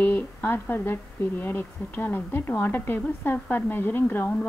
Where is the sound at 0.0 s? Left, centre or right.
Left.